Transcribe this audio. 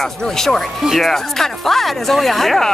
It's really short. Yeah. This is kind of fun. It's only 100. Yeah.